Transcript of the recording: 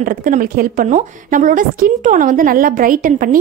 பண்ணுறதுக்கு நம்மளுக்கு ஹெல்ப் பண்ணும். நம்மளோட ஸ்கின் டோனை வந்து நல்லா பிரைட்டன் பண்ணி.